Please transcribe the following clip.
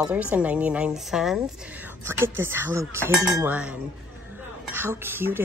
$4.99. Look at this Hello Kitty one. How cute